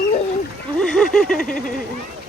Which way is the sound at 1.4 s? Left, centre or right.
Left.